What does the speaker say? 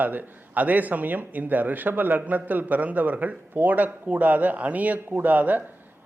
அதே சமயம் இந்த ரிஷப லக்னத்தில் பிறந்தவர்கள் போடக்கூடாத, அணியக்கூடாத